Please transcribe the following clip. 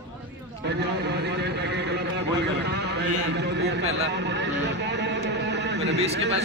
वही वाला। वो पहला। पर अभी इसके पास।